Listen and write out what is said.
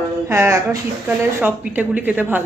হ্যাঁ, এখন শীতকালে সব পিঠেগুলি খেতে ভালো।